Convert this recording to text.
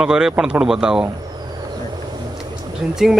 કર્યો એ પણ થોડું બતાવો. ડ્રિન્ચિંગ.